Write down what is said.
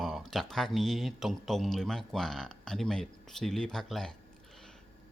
จากภาคนี้ตรงๆเลยมากกว่า Ultimate Series ภาคแรก